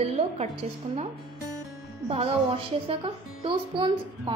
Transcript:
Cut చేసుకుందాం. బాగా wash చేశాక 2 స్పూన్స్.